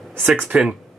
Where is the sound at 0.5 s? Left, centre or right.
Right.